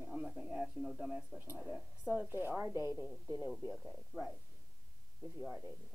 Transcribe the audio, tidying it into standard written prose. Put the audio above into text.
I'm not gonna ask you no dumbass question like that. So if they are dating, then it would be okay. Right. If you are dating.